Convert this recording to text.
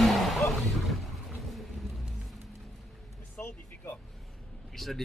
Oh. It's so difficult. It's so.